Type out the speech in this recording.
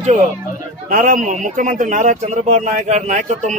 ముఖ్యమంత్రి నారా చంద్రబాబు నాయుడు గారి నాయకత్వంలో.